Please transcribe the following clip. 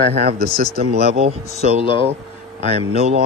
I have the system level so low, I am no longer